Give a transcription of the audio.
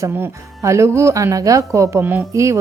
అలుగు అనగా కోపము. ఈ